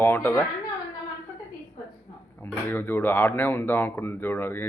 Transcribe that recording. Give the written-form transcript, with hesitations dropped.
బాగుంటుందా? అమ్మ ఇగో చూడు, ఆడనే ఉందాం అనుకుంటున్నా చూడు.